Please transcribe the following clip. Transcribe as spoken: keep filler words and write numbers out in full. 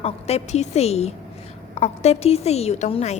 Octave ที่ สี่ Octave ที่ สี่ อยู่ตรงไหน